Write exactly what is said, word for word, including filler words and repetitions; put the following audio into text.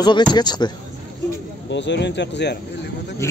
Bozor nechaga chiqdi? Bozor o'n to'qqiz yarim.